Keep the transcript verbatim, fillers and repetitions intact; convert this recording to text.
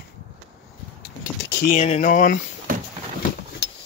Get the key in and on.